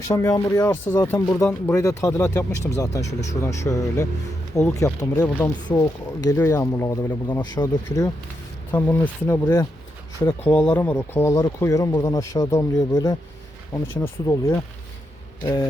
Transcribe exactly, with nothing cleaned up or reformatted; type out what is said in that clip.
Akşam yağmur yağarsa zaten buradan burayı da tadilat yapmıştım zaten, şöyle şuradan şöyle oluk yaptım buraya. Buradan su geliyor yağmurlu havada, böyle buradan aşağı dökülüyor. Tam bunun üstüne buraya şöyle kovalarım var. O kovaları koyuyorum. Buradan aşağı damlıyor böyle. Onun içine su doluyor. Ee,